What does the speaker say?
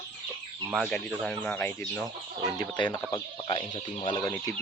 Umaga dito sa amin, mga ka-native, no. So hindi pa tayo nakapagpakain sa ating mga alaga native.